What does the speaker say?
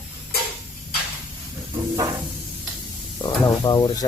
Walang power siya.